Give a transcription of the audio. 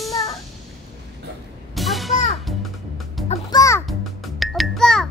아빠, 아빠, 아빠.